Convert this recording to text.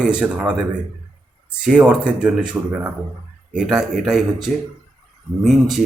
এসে ধরা দেবে, সে অর্থের জন্য ছুটবে না কো। এটাই হচ্ছে মিন।